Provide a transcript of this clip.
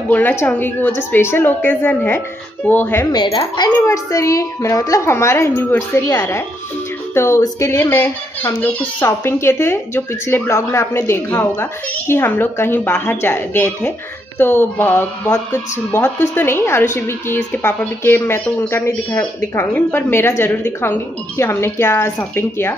बोलना चाहूँगी कि वो जो स्पेशल ओकेज़न है वो है मेरा एनिवर्सरी, मेरा मतलब हमारा एनिवर्सरी आ रहा है। तो उसके लिए हम लोग कुछ शॉपिंग किए थे, जो पिछले ब्लॉग में आपने देखा होगा कि हम लोग कहीं बाहर गए थे। तो बहुत कुछ तो नहीं, आरुषि भी की, उसके पापा भी किए, मैं तो उनका नहीं दिखाऊंगी, पर मेरा ज़रूर दिखाऊंगी कि हमने क्या शॉपिंग किया।